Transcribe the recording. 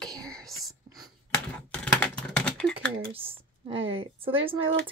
Cares? Who cares? Alright, so there's my little